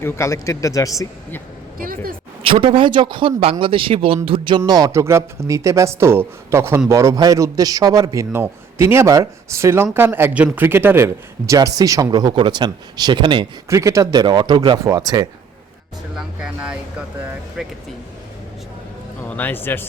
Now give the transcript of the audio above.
You collected the jersey? Yeah. ছোট ভাই যখন বাংলাদেশি বন্ধুর জন্য অটোগ্রাফ নিতে ব্যস্ত, তখন বড় ভাইয়ের উদ্দেশ্য আবার ভিন্ন। তিনি আবার শ্রীলঙ্কান একজন ক্রিকেটারের জার্সি সংগ্রহ করেছেন। সেখানে ক্রিকেটারদের অটোগ্রাফও আছে। Sri Lanka and I got a cricket team. Oh, nice jersey.